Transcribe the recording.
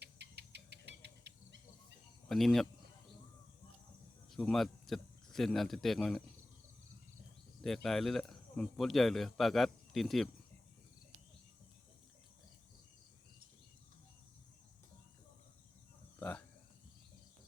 วันนี้ครับ ซูมมาจะเส้นอาจจะแตกหน่อยนึง แตกลายเลยแหละมันปวดใหญ่เลยปลากัดตีนทิพ ไป